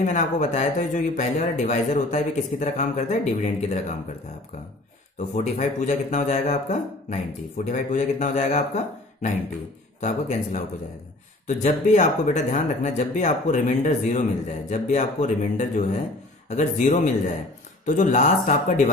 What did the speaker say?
मैंने आपको बताया था जो ये पहले वाला डिवाइजर होता है ये किसकी तरह काम करता है, डिविडेंड की तरह काम करता है आपका। तो 45 2 जा कितना हो जाएगा आपका 90, 45 2 जा कितना हो जाएगा आपका 90, तो आपका कैंसिल आउट हो जाएगा। तो जब भी आपको बेटा ध्यान रखना, जब भी आपको रिमाइंडर जीरो मिल जाए, जब भी आपको रिमाइंडर जो है अगर जीरो मिल जाए तो जो लास्ट आपका